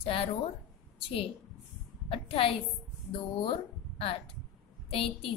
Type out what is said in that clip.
4 और 6, 28, 2 और 8, 33।